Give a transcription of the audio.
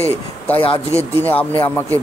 তাই আজকের দিনে আপনি আমাকে।